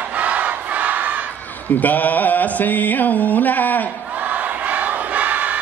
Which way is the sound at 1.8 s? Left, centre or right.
Left.